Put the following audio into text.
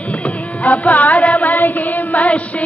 ಅಪಾರ ಮಹಿಮ.